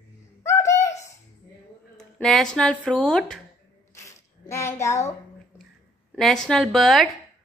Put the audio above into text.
Lotus. National fruit? Mango. National bird?